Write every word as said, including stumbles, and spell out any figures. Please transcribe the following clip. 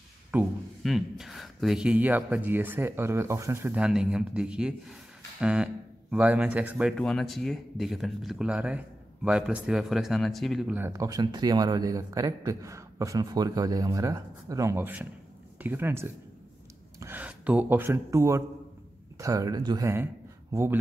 two. तो देखिए ये आपका जी एस है और अगर ऑप्शन पे ध्यान देंगे हम तो देखिए y minus x by two आना चाहिए, देखिए फ्रेंड्स बिल्कुल आ रहा है। Y plus three by four x आना चाहिए, बिल्कुल आ रहा है। तो ऑप्शन थ्री हमारा हो जाएगा correct, option four क्या हो जाएगा हमारा रॉन्ग ऑप्शन। ठीक है फ्रेंड्स, तो ऑप्शन टू और थर्ड जो है वो।